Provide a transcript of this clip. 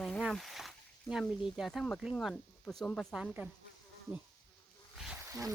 วยงาม งามดีๆจ้ะทั้งบักลิงงอนผสมผสานกัน นี่ งาม